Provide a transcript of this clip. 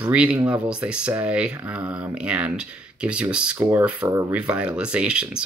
Breathing levels, they say, and gives you a score for revitalization.